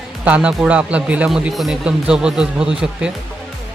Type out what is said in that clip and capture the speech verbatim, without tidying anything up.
तानापोळा आपला बेल्यामध्ये पण एकदम जबरदस्त भरू शकते.